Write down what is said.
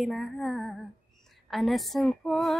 ኣነስ እንኳ።